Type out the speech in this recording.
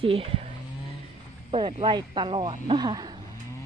สิเปิดไว้ตลอดนะคะ